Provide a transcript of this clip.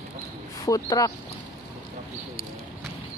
Food truck. Food truck itu ya.